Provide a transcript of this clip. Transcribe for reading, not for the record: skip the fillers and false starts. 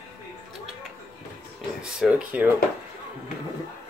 You're so cute.